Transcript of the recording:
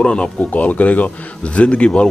आपको कॉल करेगा। ज़िंदगी भर।